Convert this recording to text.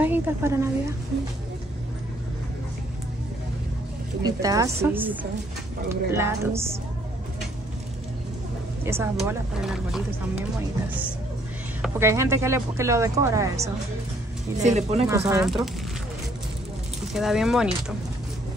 Cajitas para Navidad. Y tazas, platos. Y esas bolas para el arbolito están bien bonitas. Porque hay gente que lo decora eso. Sí, le pone cosas adentro. Y queda bien bonito.